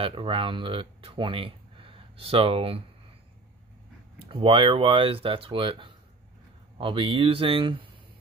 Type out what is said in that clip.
At around the 20. So wire wise, that's what I'll be using.